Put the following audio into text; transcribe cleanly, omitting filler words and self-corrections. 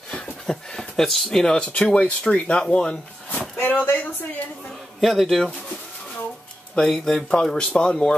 It's, you know, it's a two-way street, not one. Pero they don't say anything. Yeah, they do. No. They probably respond more.